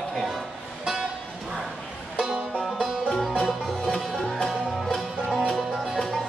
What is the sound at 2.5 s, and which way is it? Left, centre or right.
Music, centre.